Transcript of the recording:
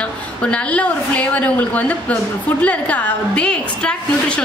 ஒரு நல்ல ஒரு ஃப்ளேவர் உங்களுக்கு வந்து ஃபுட்டில் இருக்க அதே எக்ஸ்ட்ராக்ட் நியூட்ரிஷன்.